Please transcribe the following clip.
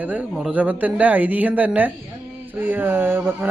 അതായത് മുറജപത്തിന്റെ ഐതിഹ്യം തന്നെ ശ്രീ.